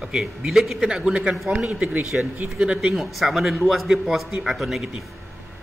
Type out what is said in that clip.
Okey, bila kita nak gunakan formula integration, kita kena tengok sama ada luas dia positif atau negatif.